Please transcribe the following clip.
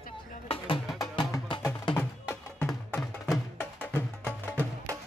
(no speech)